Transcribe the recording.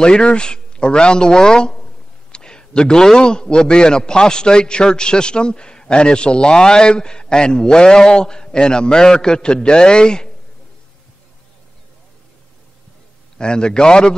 Leaders around the world. The glue will be an apostate church system, and it's alive and well in America today. And the God of